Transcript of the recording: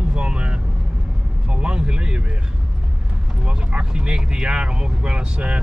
Van lang geleden weer. Toen was ik 18, 19 jaar en mocht ik wel eens.